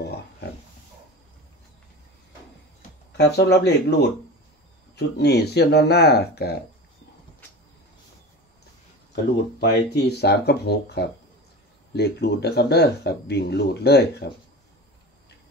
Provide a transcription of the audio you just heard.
ครับ ครับ สำหรับเลขรูดชุดนี้เซียนนอนนาก็รูดไปที่ 3 กับ 6 ครับ เลขรูดนะครับเด้อครับ วิ่งรูดเลยครับ